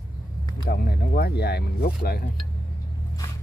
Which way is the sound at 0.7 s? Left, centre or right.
Left.